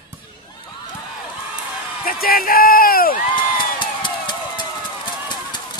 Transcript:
Kacendo.